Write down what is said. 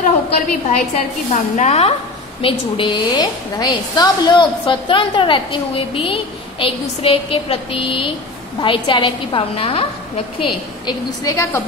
होकर भी भाईचारे की भावना में जुड़े रहे। सब लोग स्वतंत्र रहते हुए भी एक दूसरे के प्रति भाईचारे की भावना रखें, एक दूसरे का कभी।